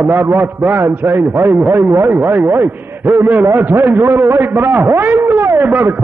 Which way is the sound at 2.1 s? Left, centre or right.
Right.